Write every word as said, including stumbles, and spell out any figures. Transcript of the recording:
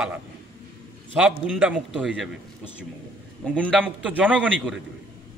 পালাবে, সব গুন্ডা মুক্ত হয়ে যাবে পশ্চিমবঙ্গ, এবং গুন্ডামুক্ত জনগণই করে দেবে।